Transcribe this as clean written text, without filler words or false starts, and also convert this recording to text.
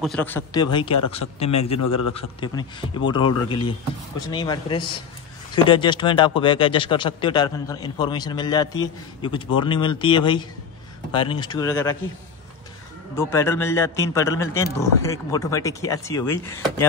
कुछ रख सकते हो भाई, क्या रख सकते हैं, मैगजीन वगैरह रख सकते हो अपनी, ये बोतल होल्डर के लिए। कुछ नहीं, mattress, seat adjustment, आपको बैक एडजस्ट कर सकते हो, टायर इन्फॉर्मेशन मिल जाती है। ये कुछ वार्निंग मिलती है भाई फायरिंग स्टूडियो वगैरह की। दो पैडल मिल जाते, तीन पैडल मिलते हैं, दो एक ऑटोमेटिक ही अच्छी हो गई। यहाँ।